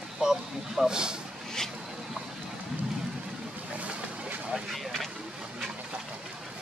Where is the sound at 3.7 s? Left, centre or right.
Right.